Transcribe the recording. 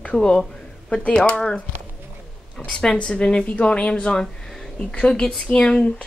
Cool, but they are expensive, and if you go on Amazon, you could get scammed.